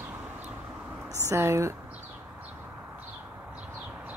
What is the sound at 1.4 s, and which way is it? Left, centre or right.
Speech, right.